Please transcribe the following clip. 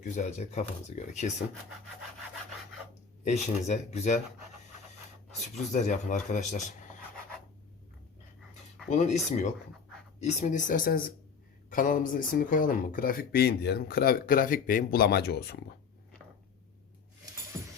Güzelce kafanıza göre kesin. Eşinize güzel sürprizler yapın arkadaşlar. Bunun ismi yok. İsmini isterseniz kanalımızın ismini koyalım mı? Grafik Beyin diyelim. Grafik Beyin bulamacı olsun bu.